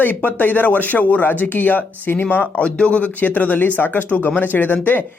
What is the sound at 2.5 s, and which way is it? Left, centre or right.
Speech, left.